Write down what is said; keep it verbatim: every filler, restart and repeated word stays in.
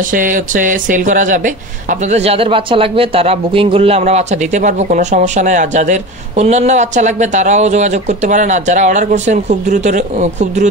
হচ্ছে সেল করা যাবে। আপনাদের যাদের বাচ্চা লাগবে তারা বুকিং করলে আমরা বাচ্চা দিতে পারবো, কোনো সমস্যা নাই। আর যাদের অন্যান্য বাচ্চা লাগবে তারাও যোগাযোগ করতে পারেন। আর যারা অর্ডার করছেন খুব দ্রুত খুব দ্রুত।